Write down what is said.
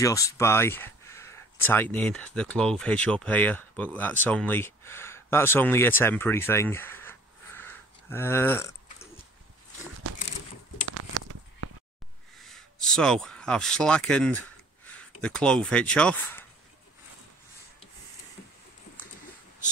Just by tightening the clove hitch up here, but that's only a temporary thing. So I've slackened the clove hitch off.